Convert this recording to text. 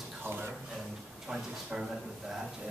Color and trying to experiment with that.